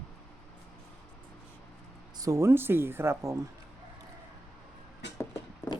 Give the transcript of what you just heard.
04 ครับผม